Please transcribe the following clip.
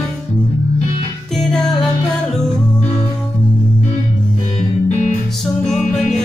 Tidaklah perlu sungguh.